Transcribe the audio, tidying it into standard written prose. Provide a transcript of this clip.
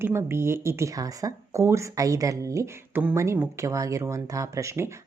ಅಂತಿಮ BA ಇತಿಹಾಸ course 5ರಲ್ಲಿ ತುಂಬಾ ಮುಖ್ಯವಾಗಿರುವಂತಹ ಪ್ರಶ್ನೆ.